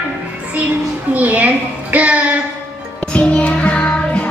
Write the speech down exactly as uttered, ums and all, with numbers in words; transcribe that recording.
新年歌。新年好。